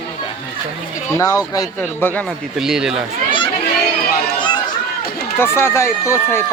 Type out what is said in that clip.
नाव काय तर बघा ना, तिथं लिहिलेलं असतं. तसाच आहे, तोच आहे.